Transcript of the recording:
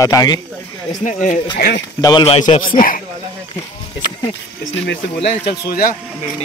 आगे इसने double biceps. इसने मेरे से बोला है चल सो जा।